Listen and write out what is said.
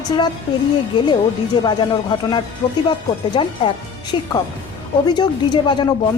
মাঝরাত পেরিয়ে গেলেও ডিজে বাজানোর ঘটনার প্রতিবাদ করতে যান এক শিক্ষক। অভিযোগ, ডিজে বাজানো বন্ধ।